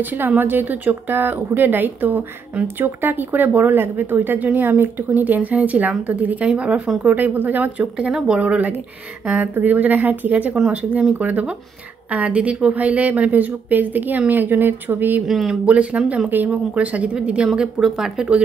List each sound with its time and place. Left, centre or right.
0.0 s speech: right
15.2 s speech: centre
15.6 s speech: centre
16.3 s speech: right; by 18.4 s centre